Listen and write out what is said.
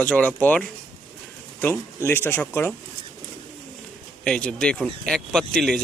চওড়া পর তো লেজটা শখ করো। এই যে দেখুন এক পাত্তি লেজ।